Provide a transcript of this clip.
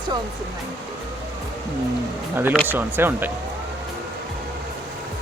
Stones ఉన్నాయి. నదిలో స్టోన్సే ఉంటాయి.